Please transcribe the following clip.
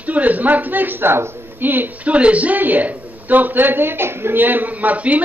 Który zmartwychwstał i który żyje, to wtedy nie martwimy.